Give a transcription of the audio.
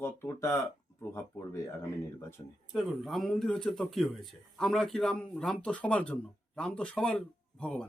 কতটা প্রভাব পড়বে আগামী নির্বাচনে? দেখুন, রাম মন্দির হচ্ছে তো কি হয়েছে? আমরা কি রাম তো সবার জন্য, রাম তো সবার ভগবান।